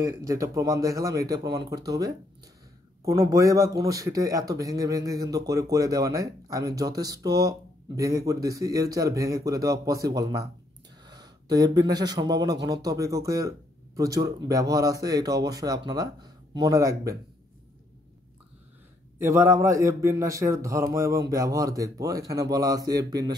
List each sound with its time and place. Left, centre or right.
0.2 s a man's voice: centre
19.1 s speech: centre